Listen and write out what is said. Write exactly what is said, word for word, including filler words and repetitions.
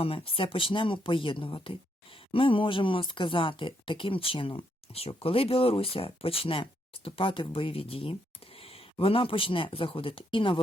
Все почнемо поєднувати, ми можемо сказати таким чином, що коли Білоруся почне вступати в бойові дії, вона почне заходити і на